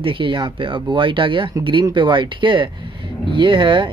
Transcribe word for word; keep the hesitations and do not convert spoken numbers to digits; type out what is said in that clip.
देखिए यहाँ पे अब वाइट आ गया, ग्रीन पे वाइट, ठीक है। ये है।